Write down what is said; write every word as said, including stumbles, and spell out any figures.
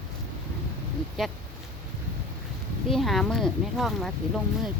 อีกจัก สี่หามือแม่ท้องว่าสิลงมือ